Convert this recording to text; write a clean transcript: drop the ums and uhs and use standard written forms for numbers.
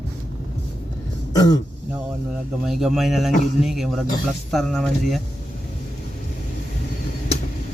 Noon wala, gamay-gamay na lang yun ni kay murag plastar naman siya.